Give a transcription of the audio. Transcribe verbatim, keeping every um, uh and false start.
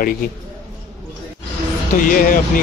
गाड़ी की। तो ये है अपनी।